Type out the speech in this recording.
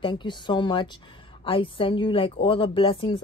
Thank you so much. I send you like all the blessings.